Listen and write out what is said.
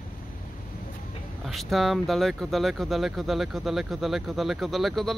Aż tam daleko, daleko, daleko, daleko, daleko, daleko, daleko, daleko, daleko.